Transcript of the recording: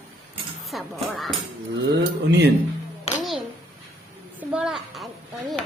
സബോള. Onion. Onion. സബോള and onion.